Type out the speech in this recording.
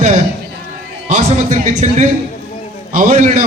ஆசிரமத்திற்கு சென்று அவர்களிடம்.